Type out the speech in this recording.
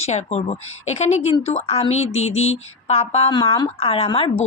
Share করব। এখানে কিন্তু আমি, দিদি, পাপা, মাম আর আমার বোন।